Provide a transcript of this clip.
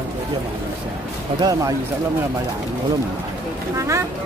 有啲係賣20，或者係賣20粒，又賣25，我都唔買。行啊！